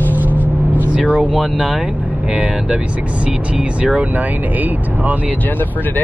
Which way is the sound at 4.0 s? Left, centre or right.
Right.